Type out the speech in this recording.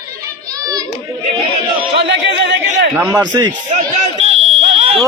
Number 6।